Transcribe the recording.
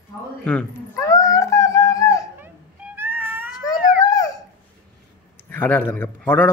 ಹ್ಞೂ, ಹಾಡಾಡ್ದಾನಗಪ್ಪ, ಹಾಡಾಡ.